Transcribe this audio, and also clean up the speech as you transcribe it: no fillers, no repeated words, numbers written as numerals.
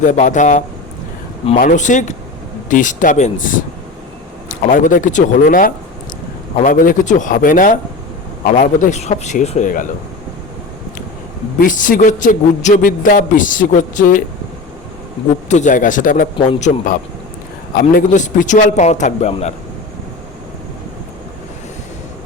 বাধা, মানসিক ডিস্টারবেন্স, আমার বোধহয় কিছু হলো না, আমার বোধহয় কিছু হবে না, আমার বোধহয় সব শেষ হয়ে গেল। বৃশ্চিক হচ্ছে গুহ্যবিদ্যা, বৃশ্চিক হচ্ছে গুপ্ত জায়গা, সেটা আপনার পঞ্চম ভাব। আপনি কিন্তু স্পিরিচুয়াল পাওয়ার থাকবে আপনার।